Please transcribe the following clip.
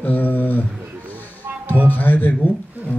더 가야 되고.